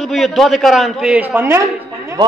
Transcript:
بہٕ یہِ دۄد کران پیش پننٮ۪ن۔